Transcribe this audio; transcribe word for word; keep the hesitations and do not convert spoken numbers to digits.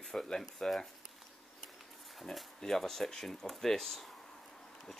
Foot length there, and it, the other section of this, the